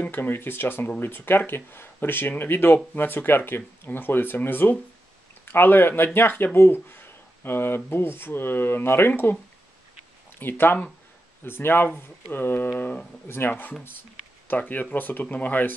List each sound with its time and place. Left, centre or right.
0.0 s speech: left
10.4 s speech: left